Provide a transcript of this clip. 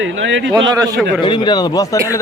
1500 করে। বস্তা।